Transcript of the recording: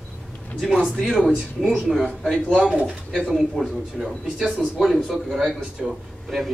демонстрировать нужную рекламу этому пользователю. Естественно, с более высокой вероятностью приобретения.